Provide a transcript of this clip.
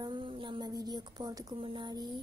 நம்ம வீடியோக்கு போகிறதுக்கு முன்னாடி.